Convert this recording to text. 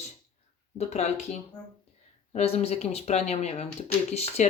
Do pralki. Razem z jakimś praniem, nie wiem, typu jakieś ścierki.